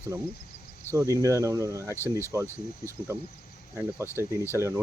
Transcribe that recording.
So దీని మీద action తీసుకోవాల్సింది తీసుకుంటాము. అండ్ ఫస్ట్ అయితే ఇనిషియల్గా.